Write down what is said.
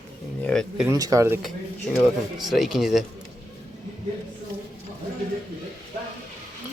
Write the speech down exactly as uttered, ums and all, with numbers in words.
Şimdi evet, birini çıkardık. Şimdi bakın, sıra ikincide.